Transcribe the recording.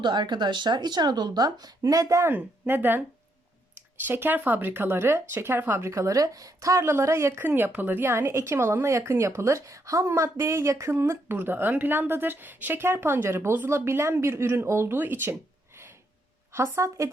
Arkadaşlar, İç Anadolu'da neden şeker fabrikaları tarlalara yakın yapılır. Yani ekim alanına yakın yapılır. Ham maddeye yakınlık burada ön plandadır. Şeker pancarı bozulabilen bir ürün olduğu için hasat